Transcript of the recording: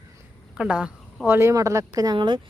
കണ്ടാ ഓലയും മടലൊക്കെ ഞങ്ങൾ.